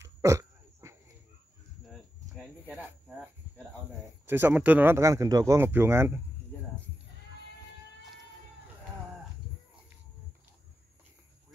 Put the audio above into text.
Nah, ini kira oleh. Sesuk medun ana tekan Gendoko ngebyongan. Iya lah.